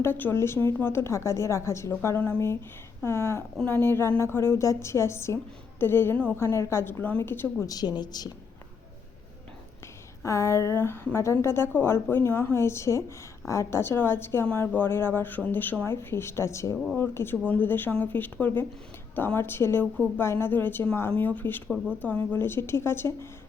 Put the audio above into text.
40 minute মতো ঢাকা দিয়ে রাখা ছিল, কারণ আমি উনানের রান্নাঘরেও যাচ্ছি আসছি, তো যেই জন্য ওখানের কাজগুলো আমি কিছু গুছিয়ে নিচ্ছি। আর মাটনটা দেখো অল্পই নেওয়া হয়েছে। আর তাছাড়াও আজকে আমার বরের আবার সন্ধ্যের সময় ফিস্ট আছে, ওর কিছু বন্ধুদের সঙ্গে ফিস্ট করবে। তো আমার ছেলেও খুব বায়না ধরেছে, মা আমিও ফিস্ট করব। তো আমি বলেছি ঠিক আছে।